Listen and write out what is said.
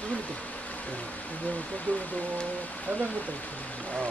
Io, sa dau valenga.